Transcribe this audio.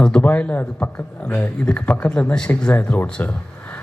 துபாயில் அது அந்த இதுக்கு பக்கத்தில் இருந்தால் ஷேக் Zayed road sir.